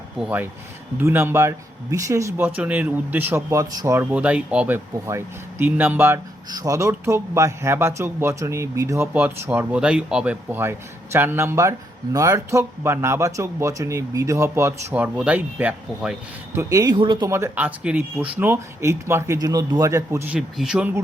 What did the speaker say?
হয়। 2 নাম্বার, বিশেষ বচনের উদ্দেশ্যপদ সর্বদাই অব্যাপ্য হয়। 3 নাম্বার, সদর্থক বা হ্যাবাচক বচনে বিধেয়পদ সর্বদাই অব্যাপ্য হয়। 4 নাম্বার, নয়ার্থক বা নাবাচক বচনে বিধেয়পদ সর্বদাই ব্যাপ্য হয়। তো এই হলো তোমাদের আজকের এই প্রশ্ন 8 মার্কের জন্য 2025-এ ভীষণ।